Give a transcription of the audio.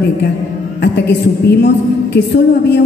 Hasta que supimos que solo había